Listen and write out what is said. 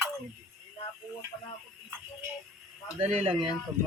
Madali lang yan. Pag